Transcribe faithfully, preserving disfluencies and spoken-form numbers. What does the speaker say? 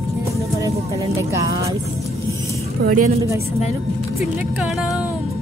കുറേ ബുക്കെല്ലാം ഉണ്ട് guys. പേടിയാന്നുണ്ട് guys. എന്തായാലും പിന്നെ കാണാം.